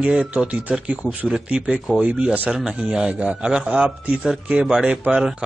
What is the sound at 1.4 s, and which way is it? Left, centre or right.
A man's voice, centre.